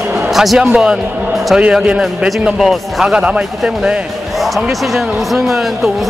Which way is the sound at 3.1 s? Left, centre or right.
Centre.